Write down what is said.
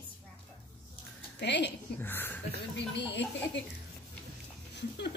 Thanks. That would be me.